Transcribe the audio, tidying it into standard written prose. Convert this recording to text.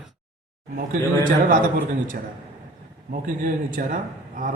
మౌఖికంగా ఇచ్చారా, రాతపూర్వకంగా ఇచ్చారా? మౌఖికంగా ఇచ్చారా?